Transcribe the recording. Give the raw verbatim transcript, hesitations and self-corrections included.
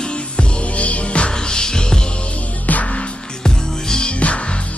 You know it's you.